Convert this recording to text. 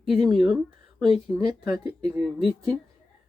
Gidemiyorum. Onun için de tatil edildiği için.